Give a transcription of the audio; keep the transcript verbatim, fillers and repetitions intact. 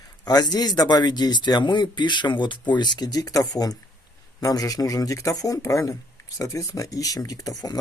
А здесь добавить действие мы пишем вот в поиске диктофон. Нам же нужен диктофон, правильно? Соответственно, ищем диктофон.